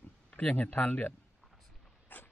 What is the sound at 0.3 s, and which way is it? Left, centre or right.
Speech, left.